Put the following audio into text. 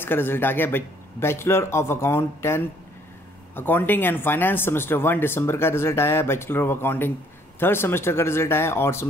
का रिजल्ट आ गया। Bachelor of Accounting and Finance semester 1 दिसंबर का रिजल्ट आया। Bachelor of Accounting third semester का रिजल्ट आया और।